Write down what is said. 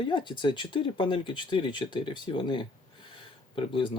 Стоять, і це 4 панельки, 4, 4. Всі вони приблизно.